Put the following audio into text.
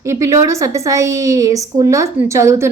ఈ పిల్లోడు సత్యసాయి స్కూల్లో చదువుతున్నాడు.